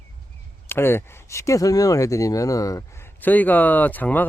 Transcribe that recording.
그래, 쉽게 설명을 해드리면은 저희가 장마.